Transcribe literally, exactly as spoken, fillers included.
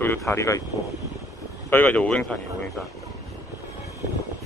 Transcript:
여기도 다리가 있고, 저희가 이제 오행산이에요. 오행산.